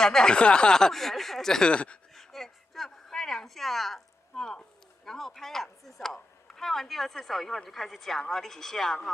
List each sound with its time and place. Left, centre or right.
0.0 s speech: centre
2.1 s a sound: centre
5.0 s speech: centre